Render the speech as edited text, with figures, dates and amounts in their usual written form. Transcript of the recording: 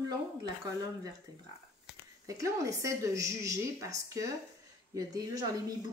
Le long de la colonne vertébrale. Fait que là, on essaie de juger parce que il y a des, là, j'en ai mis beaucoup.